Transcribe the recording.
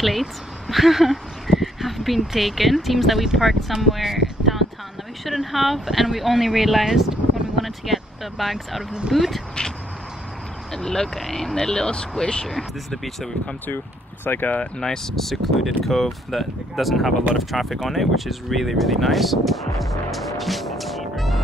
Plates have been taken. Seems that we parked somewhere downtown that we shouldn't have, and we only realized when we wanted to get the bags out of the boot. Look at him, the little squisher. This is the beach that we've come to. It's like a nice secluded cove that doesn't have a lot of traffic on it, which is really, really nice.